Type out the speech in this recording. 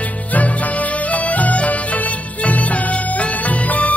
(no speech)